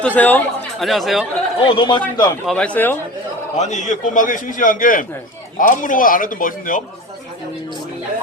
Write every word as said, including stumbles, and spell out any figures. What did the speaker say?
어떠세요? 안녕하세요. 어, 너무 맛있습니다. 아, 맛있어요? 아니, 이게 꼬막이 싱싱한 게 네. 아무로나 안 해도 멋있네요.